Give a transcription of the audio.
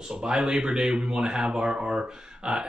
So by Labor Day, we want to have our